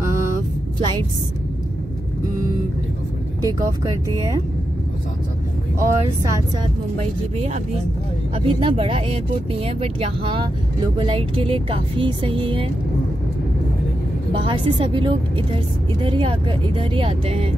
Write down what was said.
Flights take off करती है और साथ साथ मुंबई की भी। अभी इतना बड़ा एयरपोर्ट नहीं है, बट यहाँ लोकोलाइट के लिए काफ़ी सही है। बाहर से सभी लोग इधर ही आते हैं।